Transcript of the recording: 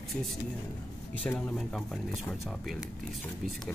Since isa lang naman yung company na Smart sa PLDT, so basically